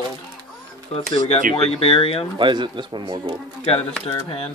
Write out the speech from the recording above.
So let's see, we got more Yuberium. Why is it this one more gold? Got a Disturb Hand.